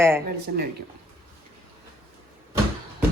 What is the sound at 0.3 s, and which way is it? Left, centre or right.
Speech, right.